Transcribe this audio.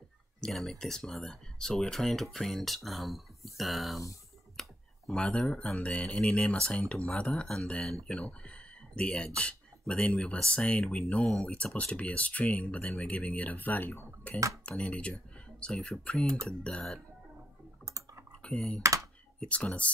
I'm gonna make this mother. So we're trying to print the mother and then any name assigned to mother, and then, you know, the age. But then we've assigned, we know it's supposed to be a string, but then we're giving it a value, okay, an integer. So if you print that, okay, it's gonna